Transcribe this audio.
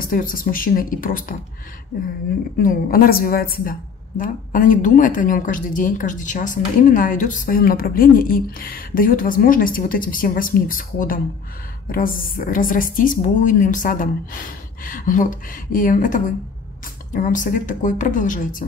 Остается с мужчиной и просто, ну, она развивает себя. Да? Она не думает о нем каждый день, каждый час. Она именно идет в своем направлении и дает возможности вот этим всем восьми всходам разрастись буйным садом. Вот. И это вы. Вам совет такой: продолжайте.